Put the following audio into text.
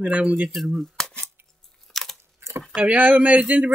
Look at that when we get to the roof. Have y'all ever made a gingerbread?